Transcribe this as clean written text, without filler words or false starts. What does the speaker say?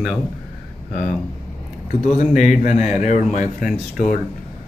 Now, 2008 when I arrived, my friends told